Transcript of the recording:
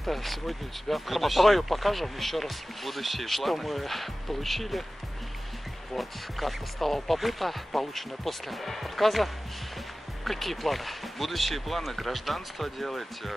Сегодня у тебя в карман. Давай ее покажем еще раз, будущие что планы мы получили. Вот, карта стала побыта, полученная после отказа. Какие планы? Будущие планы: гражданство делать.